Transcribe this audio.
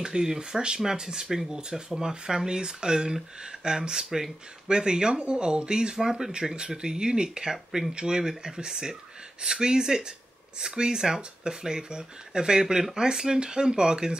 Including fresh mountain spring water from our family's own spring. Whether young or old, these vibrant drinks with the unique cap bring joy with every sip. Squeeze it, squeeze out the flavour. Available in Iceland, Home Bargains,